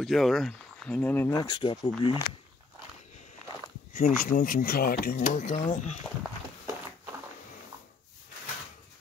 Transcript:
Together, and then the next step will be finish doing some caulking work on it.